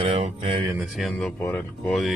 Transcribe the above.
Creo que viene siendo por el código.